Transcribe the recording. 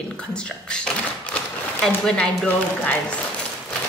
Construction. And when I know, guys,